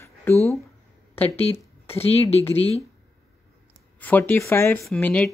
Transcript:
to 33 degree 45 minute.